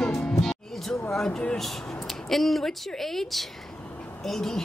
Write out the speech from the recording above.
Hazel Rogers. And what's your age? 80.